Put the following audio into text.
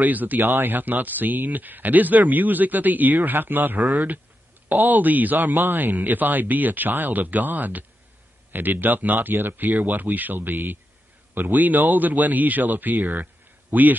That the eye hath not seen, and is there music that the ear hath not heard? All these are mine, if I be a child of God. And it doth not yet appear what we shall be, but we know that when he shall appear, we